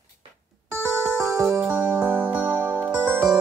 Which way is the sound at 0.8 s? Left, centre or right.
Centre.